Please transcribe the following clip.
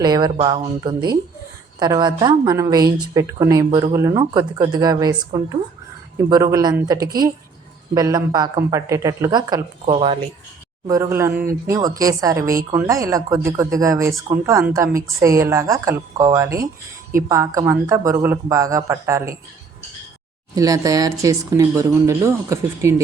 Flavour బాగుంటుంది. తర్వాత మనం వేయించి పెట్టుకునే ఈ బొరుగులను కొద్ది కొద్దిగా వేసుకుంటూ ఈ బొరుగులంతటికీ బెల్లం పాకం పట్టేటట్లుగా కలుపుకోవాలి. బొరుగులన్నింటినీ ఒకేసారి వేయకుండా ఇలా కొద్ది కొద్దిగా వేసుకుంటూ అంతా మిక్స్ అయ్యేలాగా కలుపుకోవాలి. ఈ పాకం అంతా బొరుగులకు బాగా పట్టాలి. ఇలా తయారు చేసుకునే బొరుగుండలు ఒక 15.